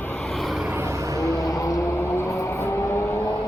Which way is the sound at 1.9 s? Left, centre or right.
Left.